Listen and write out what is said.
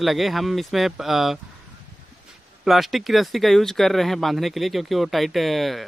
लगे। हम इसमें प्लास्टिक की रस्सी का यूज कर रहे हैं बांधने के लिए, क्योंकि वो टाइट।